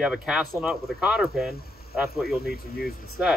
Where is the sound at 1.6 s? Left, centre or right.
Left.